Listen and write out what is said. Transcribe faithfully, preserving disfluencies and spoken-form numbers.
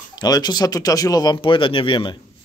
Ale čo sa tu ťažilo, vám povedať nevieme.